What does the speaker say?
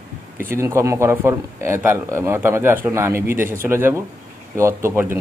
কিছুদিন কর্ম করার পর তার মাথার মাঝে আসলো না, আমি বিদেশে চলে যাব এই অর্থ উপার্জন।